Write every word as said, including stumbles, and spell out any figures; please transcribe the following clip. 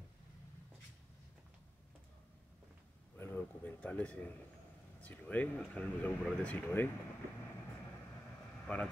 Bueno, documentales en Siloé, acá en el Museo Popular de Siloé. Para